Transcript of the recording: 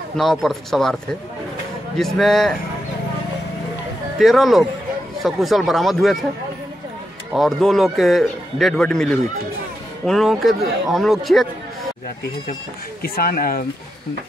नाव पर सवार थे, जिसमें 13 लोग सकुशल बरामद हुए थे और 2 लोग के डेड बॉडी मिली हुई थी। उन लोगों के हम लोग चेक जाती है जब किसान।